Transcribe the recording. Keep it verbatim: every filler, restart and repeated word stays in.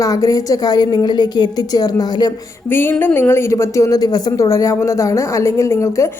ആഗ്രഹിച്ച കാര്യം നിങ്ങളിലേക്ക് എത്തിച്ചേർന്നാലും വീണ്ടും നിങ്ങൾ ഇരുപത്തിയൊന്ന് ദിവസം തുടരാവുന്നതാണ്. അല്ലെങ്കിൽ നിങ്ങൾക്ക്.